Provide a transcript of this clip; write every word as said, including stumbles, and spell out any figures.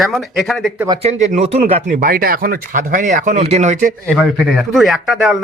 যেমন এখানে দেখতে পাচ্ছেন যে নতুন গাঁথনি, বাড়িটা এখনো ছাদ হয়নি, এখনো মেনটেন হয়েছে, এভাবে ফেটে যাচ্ছে। শুধু একটা দেওয়াল।